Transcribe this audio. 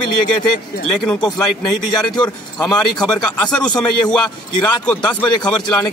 लिए गए थे, लेकिन उनको फ्लाइट नहीं दी जा रही थी। और हमारी खबर का असर उस समय ये हुआ कि रात को 10 बजे खबर चलाने।